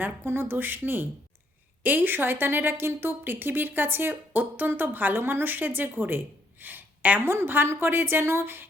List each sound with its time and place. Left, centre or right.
0.0 s a woman's voice: right
7.3 s a woman's voice: right